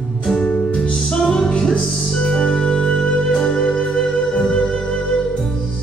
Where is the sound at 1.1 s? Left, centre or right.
Left.